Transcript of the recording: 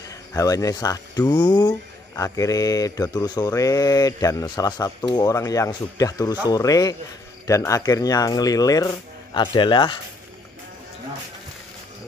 Hawanya sadu, akhirnya do turu sore, dan salah satu orang yang sudah turu sore dan akhirnya ngelilir adalah.